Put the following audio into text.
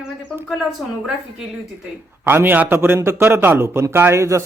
मध्ये पण colour sonography केली होती ताई. आम्ही आतापर्यंत करत आलो, पण काय आहे, जसं.